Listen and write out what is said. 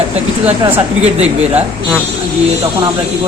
একটা কিছু একটা সার্টিফিকেট দেখবে এরা। গিয়ে তখন আমরা কি।